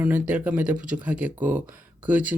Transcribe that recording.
땔감에도 부족하겠고 그.